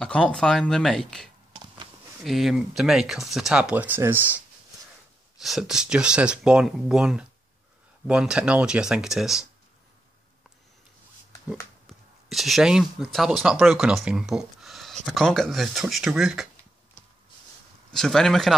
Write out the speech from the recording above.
I can't find the make. The make of the tablet is, it just says one technology, I think it is. It's a shame the tablet's not broken nothing, but I can't get the touch to work. So if anyone can